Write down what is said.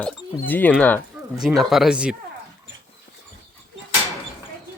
Діна, Діна паразит.